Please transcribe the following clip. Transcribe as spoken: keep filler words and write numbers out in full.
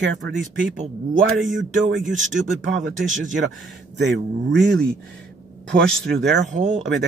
Care for these people. What are you doing, you stupid politicians? You know, they really pushed through their whole, I mean,